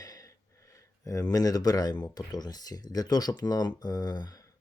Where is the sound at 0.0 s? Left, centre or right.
Left.